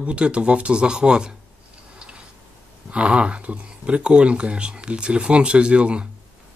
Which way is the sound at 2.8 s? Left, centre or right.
Right.